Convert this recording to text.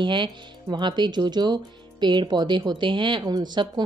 है, वहाँ पे जो जो पेड़ पौधे होते हैं उन सबको।